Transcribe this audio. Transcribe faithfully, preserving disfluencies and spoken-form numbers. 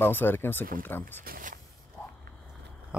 Vamos a ver qué nos encontramos.